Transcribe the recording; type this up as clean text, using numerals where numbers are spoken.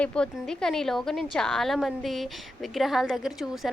అయిపోతుంది. కానీ ఈలోగా నేను చాలామంది విగ్రహాల దగ్గర చూసాను.